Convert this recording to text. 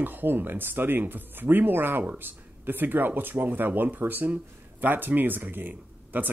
Home and studying for 3 more hours to figure out what's wrong with that one person, that to me is like a game. That's